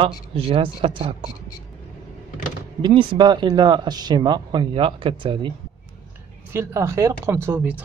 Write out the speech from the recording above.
جهاز التحكم. بالنسبة إلى ال schéma وهي كالتالي. في الأخير قمت.